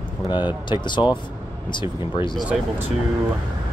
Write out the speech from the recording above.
We're gonna take this off and see if we can braze this. I was able to